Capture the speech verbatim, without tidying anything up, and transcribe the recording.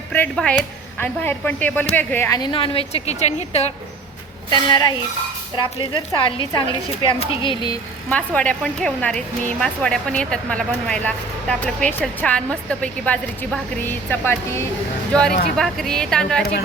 Separate बाहेर आणि बाहेर पण टेबल वेगळे आणि नॉनव्हेजचे किचन इथं त्यांना राहील. तर आपली जर चालली चांगली शिपी आमटी गेली, मासवाड्या पण ठेवणार आहेत मी, मासवाड्या पण येतात मला बनवायला. तर आपलं स्पेशल छान मस्तपैकी बाजरीची भाकरी, चपाती, ज्वारीची भाकरी, तांदळाची.